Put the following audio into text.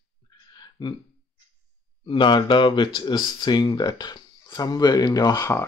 Nada, which is saying that somewhere in your heart.